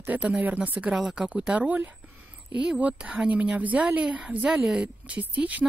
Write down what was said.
Это, наверное, сыграло какую-то роль. И вот они меня взяли, взяли частично.